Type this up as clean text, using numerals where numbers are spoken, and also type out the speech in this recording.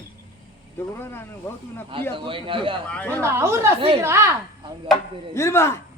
இது கூட நான் வவுத்துக்கு நான் பியா. ஏண்டா, அவர்ரா சீக்கிரம். இருமா.